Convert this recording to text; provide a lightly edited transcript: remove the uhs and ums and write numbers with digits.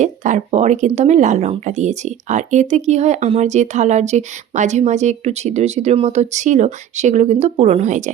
তারপরে কিন্তু আমি লাল রঙটা দিয়েছি। আর এতে কি হয়, আমার যে থালার যে মাঝে মাঝে একটু ছিদ্র ছিদ্র মতো ছিল সেগুলো কিন্তু পূরণ হয়ে যায়।